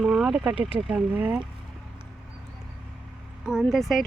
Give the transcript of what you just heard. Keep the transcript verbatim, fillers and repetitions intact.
மாடு கட்டிட்ருக்காங்க. அந்த சைடு.